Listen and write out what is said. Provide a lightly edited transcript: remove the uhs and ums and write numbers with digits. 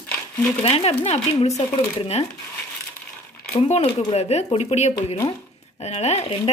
உங்களுக்கு வேண்டாம் அப்படின்னா அப்படியே முழுசாக கூட விட்டுருங்க, ரொம்ப ஒன்று இருக்கக்கூடாது, பொடி பொடியாக போயிடும். அதனால் ரெண்டாக.